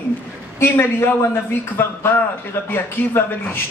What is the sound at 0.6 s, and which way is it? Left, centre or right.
A man's voice, left.